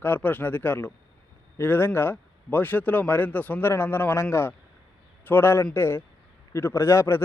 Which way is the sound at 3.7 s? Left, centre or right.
Left.